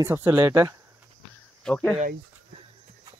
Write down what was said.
सबसे लेट है। ओके।